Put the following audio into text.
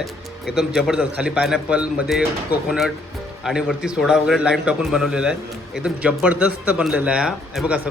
एकदम जबरदस्त. खाली पायनॅपल, मध्ये कोकोनट आणि वरती सोडा वगैरे लाईम टाकून बनवलेला आहे. एकदम जबरदस्त बनलेला आहे हा. हे बघा.